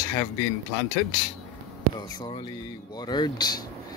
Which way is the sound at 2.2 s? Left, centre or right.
Centre.